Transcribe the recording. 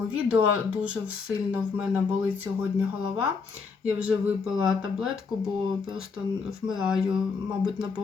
Відео дуже сильно в мене болить сьогодні голова. Я вже випила таблетку, бо просто вмираю, мабуть, на.